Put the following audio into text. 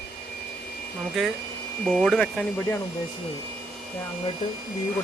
നമുക്ക് ബോർഡ് വെക്കാൻ ഇവിടെയാണ് ഉദ്ദേശിച്ചത്. അങ്ങോട്ട് വ്യൂ.